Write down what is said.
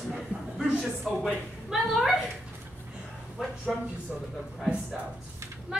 Lucius, awake! My lord? What drunk you so that thou criest out? My